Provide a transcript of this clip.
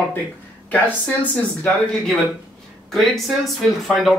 Take. Cash sales is directly given. Credit sales we'll find out.